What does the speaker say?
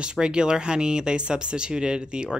Just regular honey. They substituted the